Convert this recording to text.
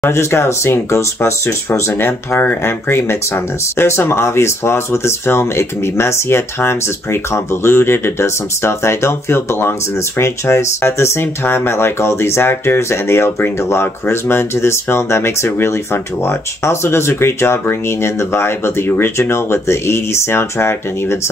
I just got out seeing Ghostbusters Frozen Empire, and I'm pretty mixed on this. There are some obvious flaws with this film. It can be messy at times, it's pretty convoluted, it does some stuff that I don't feel belongs in this franchise. At the same time, I like all these actors, and they all bring a lot of charisma into this film that makes it really fun to watch. It also does a great job bringing in the vibe of the original with the 80s soundtrack and even some